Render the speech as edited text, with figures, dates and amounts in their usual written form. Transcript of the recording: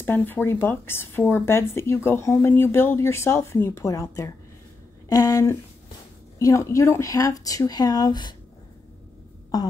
Spend 40 bucks for beds that you go home and you build yourself and you put out there. And you know, you don't have to have